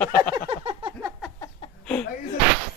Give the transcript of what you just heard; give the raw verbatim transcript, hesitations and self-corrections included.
Ay, isa.